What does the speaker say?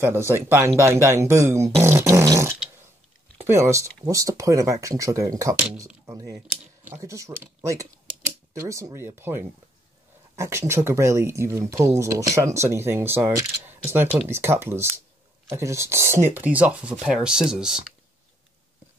Fellas, like bang, bang, bang, boom. To be honest, what's the point of Action Trigger and couplings on here? I could just, like, there isn't really a point. Action Trigger barely even pulls or shunts anything, so there's no point in these couplers. I could just snip these off with a pair of scissors.